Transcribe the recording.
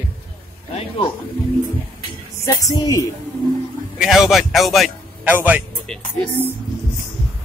Thank you. Sexy. Okay, have a bite, have a bite, have a bite. Okay. Yes.